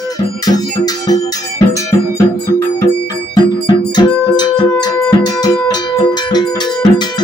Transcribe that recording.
(no speech)